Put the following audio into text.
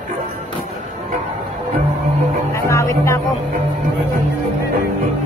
Nangawit na ako.